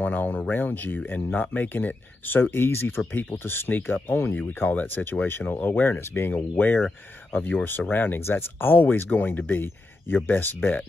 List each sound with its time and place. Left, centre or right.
0.0 s speech: left
6.5 s speech: left